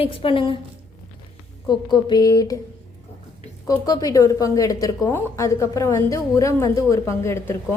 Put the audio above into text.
Mix பண்ணுங்க. Cocopeat ஒரு பங்கு எடுத்திருக்கோம். அதுக்கப்புறம் வந்து உரம் வந்து ஒரு பங்கு எடுத்திருக்கோம்.